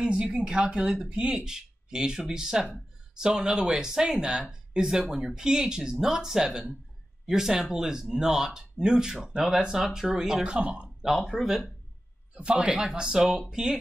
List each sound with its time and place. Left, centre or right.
0.0 s speech: right
11.1 s speech: centre
12.4 s speech: right